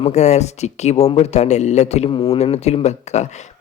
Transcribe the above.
നമുക്ക് നേരെ sticky bomb എടുത്താണ്ട് എല്ലാത്തിലും മൂന്നെണ്ണത്തിലും വെക്കുക.